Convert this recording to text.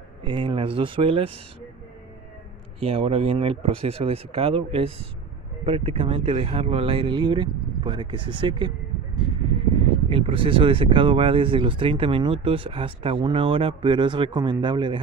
En las dos suelas. Y ahora viene el proceso de secado. Es prácticamente dejarlo al aire libre para que se seque. El proceso de secado va desde los 30 minutos hasta una hora, pero es recomendable dejar.